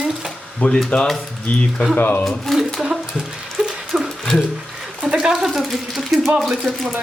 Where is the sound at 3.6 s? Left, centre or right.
Centre.